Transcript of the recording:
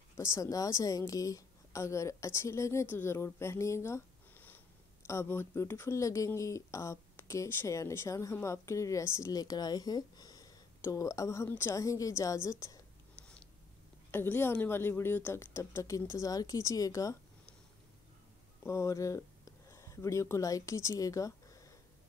पसंद आ जाएंगी। अगर अच्छी लगे तो ज़रूर पहनिएगा, आप बहुत ब्यूटीफुल लगेंगी। आपके शयान शान हम आपके लिए ड्रेसेस लेकर आए हैं। तो अब हम चाहेंगे इजाज़त अगली आने वाली वीडियो तक, तब तक इंतज़ार कीजिएगा और वीडियो को लाइक कीजिएगा।